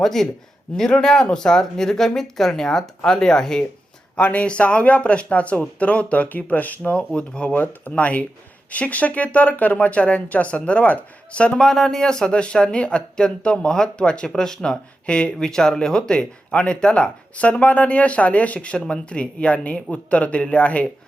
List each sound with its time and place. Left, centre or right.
0.0 s speech: centre
4.2 s speech: left
7.1 s speech: centre
7.5 s speech: left
11.6 s speech: centre; by 20.8 s left